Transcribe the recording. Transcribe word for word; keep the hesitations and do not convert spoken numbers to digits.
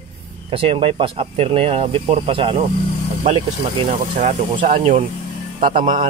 Kasi ang bypass after na, uh, before pa sa ano, pagbalik ko sa makina pagsarado, kung saan yun tatamaan.